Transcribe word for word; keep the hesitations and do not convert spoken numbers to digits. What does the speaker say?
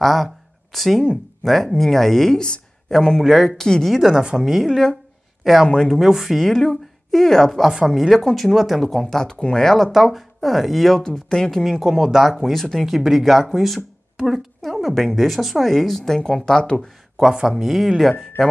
Ah, sim, né? Minha ex é uma mulher querida na família, é a mãe do meu filho e a, a família continua tendo contato com ela tal. Ah, e eu tenho que me incomodar com isso, eu tenho que brigar com isso, porque... Não, meu bem, deixa a sua ex, tem contato com a família, é uma